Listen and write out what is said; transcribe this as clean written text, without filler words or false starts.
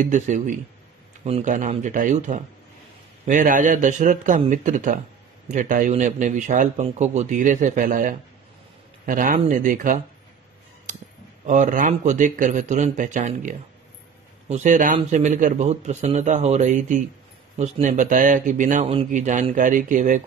गिद्ध से हुई। उनका नाम जटायु था। वह राजा दशरथ का मित्र था। जटायु ने अपने विशाल पंखों को धीरे से फैलाया। राम ने देखा और राम को देखकर वह तुरंत पहचान गया। उसे राम से मिलकर बहुत प्रसन्नता हो रही थी। उसने बताया कि बिना उनकी जानकारी के वह।